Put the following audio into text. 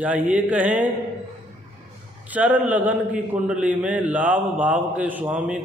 या ये कहें चर लगन की कुंडली में लाभ भाव के स्वामी।